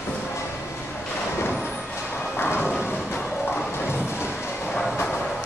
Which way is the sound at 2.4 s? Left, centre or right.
Left.